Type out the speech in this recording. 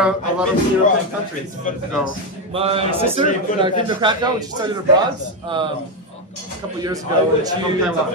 A lot of European countries go. My sister came to Krakow and she studied abroad a couple years ago, and she From Taiwan.